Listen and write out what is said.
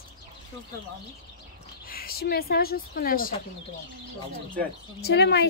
Și mesajul spune așa. Cele mai